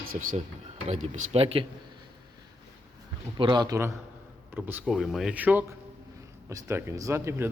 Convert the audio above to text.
Це все раді безпеки оператора. Проблисковий маячок. Ось так він ззаді виглядає.